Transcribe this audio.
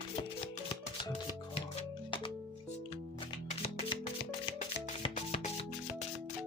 Sa de hkaw.